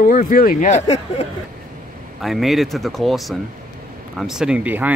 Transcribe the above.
We're feeling, yeah. I made it to the Colson. I'm sitting behind.